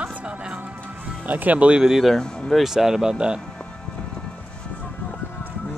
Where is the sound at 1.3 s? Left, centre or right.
Right.